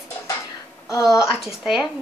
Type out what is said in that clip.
Acesta e.